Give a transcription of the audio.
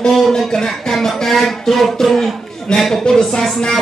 បូនិងគណៈកម្មការត្រួតត្រងនៃពុទ្ធសាសនា។